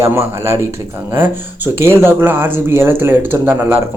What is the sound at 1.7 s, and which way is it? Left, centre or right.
Speech, right.